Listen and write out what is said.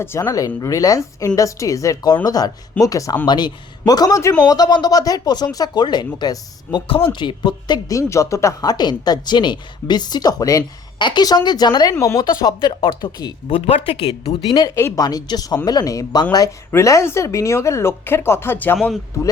জানালেন রিলায়েন্স ইন্ডাস্ট্রিজের কর্ণধার মুকেশ আম্বানি। মুখ্যমন্ত্রী মমতা বন্দ্যোপাধ্যায়ের প্রশংসা করলেন মুকেশ। মুখ্যমন্ত্রী প্রত্যেক দিন যতটা হাঁটেন তা জেনে বিস্মিত হলেন। একই সঙ্গে জানালেন মমতা শব্দের অর্থ কী। বুধবার থেকে দুদিনের এই বাণিজ্য সম্মেলনে বাংলায় রিলায়েন্সের বিনিয়োগের লক্ষ্যের কথা যেমন তুলে